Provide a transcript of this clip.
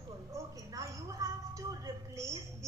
Okay, now you have to replace.